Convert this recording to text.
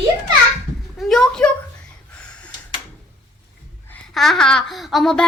Mi? Yok yok. Ha ha, ama ben